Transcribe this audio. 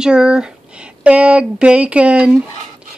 Egg, bacon.